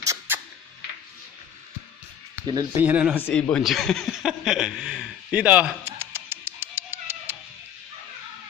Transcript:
Kinulpi niya na naman si Ibon. Dito.